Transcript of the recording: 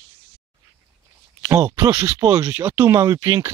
O, proszę spojrzeć, a tu mamy piękny.